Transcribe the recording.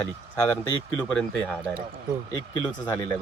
झाली साधारणतः 1 किलो पर्यंत हा डायरेक्ट 1 किलोचं झालेलं आहे.